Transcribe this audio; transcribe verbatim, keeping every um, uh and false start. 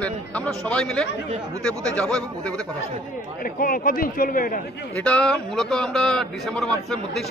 আমরা সবাই মিলে বুথে বুথে যাবো এবং বুথে বুথে কথা শুনবো। এটা ক- কতদিন চলবে এটা? এটা মূলত আমরা ডিসেম্বর মাসের মধ্যেই।